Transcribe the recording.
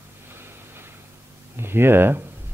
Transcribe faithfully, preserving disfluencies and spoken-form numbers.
Here.